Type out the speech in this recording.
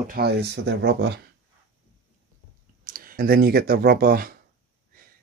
Tires, so they're rubber. And then you get the rubber.